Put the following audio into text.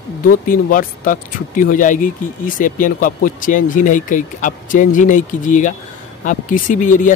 2-3 वर्ष तक छुट्टी हो जाएगी कि इस एपियन को आपको चेंज ही नहीं, आप चेंज ही नहीं कीजिएगा। आप किसी भी एरिया।